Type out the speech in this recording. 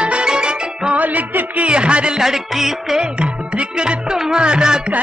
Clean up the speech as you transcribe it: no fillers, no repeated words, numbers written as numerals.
College की हर लड़की से जिक्र तुम्हारा।